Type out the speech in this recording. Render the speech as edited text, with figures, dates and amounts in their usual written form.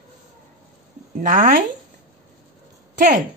9, 10.